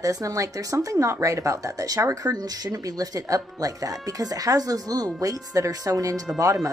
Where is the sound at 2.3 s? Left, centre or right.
Right.